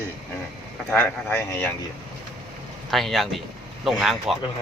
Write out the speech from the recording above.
เออ เขาไถให้อย่างดี ไถให้อย่างดี ลงหางพร้อม